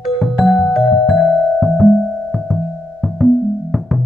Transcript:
(no speech)